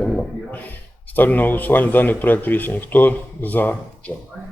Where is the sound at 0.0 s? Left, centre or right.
Centre.